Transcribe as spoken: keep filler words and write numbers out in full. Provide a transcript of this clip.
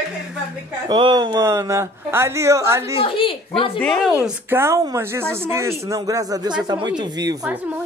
Ô, mana. Ali, ó, ali. Morri, Meu Deus, calma, Jesus Cristo. Não, graças a Deus você tá muito vivo. Quase morri.